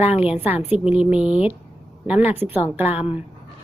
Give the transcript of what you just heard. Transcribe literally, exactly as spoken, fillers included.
รางเหรียญ สามสิบมิลลิเมตร น้ำหนัก สิบสอง กรัม